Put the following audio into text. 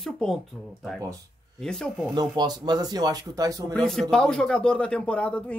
Esse é o ponto, Não posso. Esse é o ponto. Não posso. Mas assim, eu acho que o Taison é o melhor principal jogador da temporada do